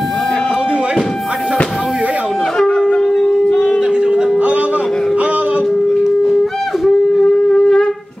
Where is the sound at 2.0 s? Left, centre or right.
Right.